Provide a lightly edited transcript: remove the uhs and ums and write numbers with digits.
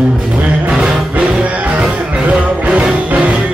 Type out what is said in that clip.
When baby, I'm in love with you.